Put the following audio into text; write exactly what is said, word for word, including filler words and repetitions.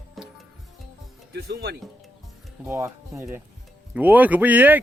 จุดสูงบ่นี่ บัวนี่ดิ โอ้ยคือไปอีก